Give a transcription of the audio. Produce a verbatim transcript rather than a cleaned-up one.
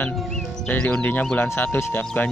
Jadi diundinya bulan satu setiap.